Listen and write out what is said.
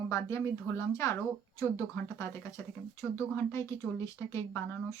বাদ দিয়ে আমি ধরলাম যে আরও ১৪ ঘন্টা তাদের কাছে থেকে। ১৪ ঘন্টায় কি ৪০টা কেক বানানো?